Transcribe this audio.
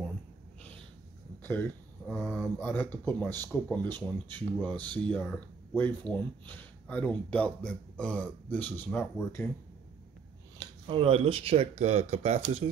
Okay, I'd have to put my scope on this one to see our waveform. I don't doubt that this is not working. All right, let's check capacitance.